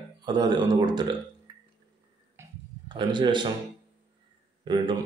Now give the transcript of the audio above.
അത് ഒന്ന് കൊടുത്തിടുക. അതിനുശേഷം വീണ്ടും.